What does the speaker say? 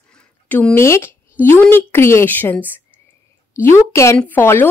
to make unique creations. You can follow